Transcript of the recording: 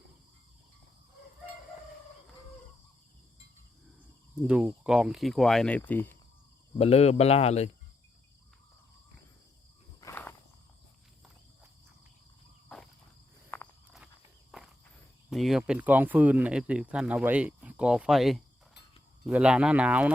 ดูกองขี้ควายใน FC เบ้อเร่อบล่าเลย นี่ก็เป็นกองฟืนนะ FC ท่านเอาไว้ก่อไฟ เวลาหน้าหนาวเนาะ